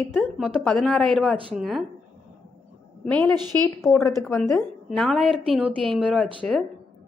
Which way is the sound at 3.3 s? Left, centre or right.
Centre.